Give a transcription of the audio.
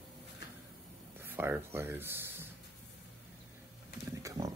The fireplace. And then you come over.